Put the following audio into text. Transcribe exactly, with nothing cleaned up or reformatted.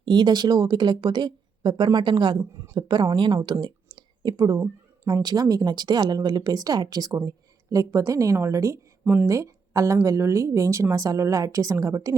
ఈ దశలో ఓపిక లేకపోతే పెప్పర్ మటన్ కాదు, పెప్పర్ ఆనియన్ అవుతుంది. ఇప్పుడు మంచిగా మీకు నచ్చితే అల్లం వెల్లుల్లి పేస్ట్ యాడ్ చేసుకోండి. లేకపోతే నేను ఆల్రెడీ ముందే అల్లం వెల్లుల్లి వేయించిన మసాలాల్లో యాడ్ చేశాను కాబట్టి.